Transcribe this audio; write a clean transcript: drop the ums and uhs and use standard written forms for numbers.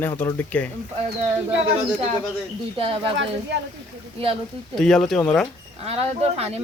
হতর দিকে? 2টা বাজে ইয়ালো। তো ইয়ালতে ওনারা? আর তো পানি।